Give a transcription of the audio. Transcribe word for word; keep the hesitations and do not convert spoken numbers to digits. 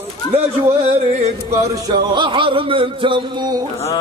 لجويريد برشا وحر من تموز.